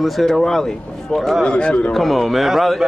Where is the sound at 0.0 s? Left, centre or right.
Centre.